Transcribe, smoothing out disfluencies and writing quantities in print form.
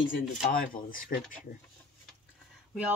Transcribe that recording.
In the Bible, the scripture. We all.